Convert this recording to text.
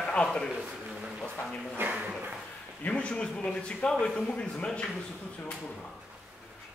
Автори останні Монголії. Йому чомусь було нецікаво, і тому він зменшив висоту цього кургану.